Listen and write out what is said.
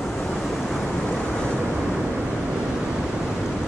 (no speech)